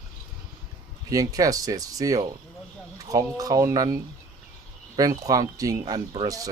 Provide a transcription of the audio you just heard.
เพียงแค่เศษเสี้ยว ของเขานั้น เป็นความจริงอันประเส